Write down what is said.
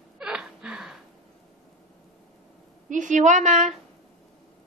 你喜欢吗？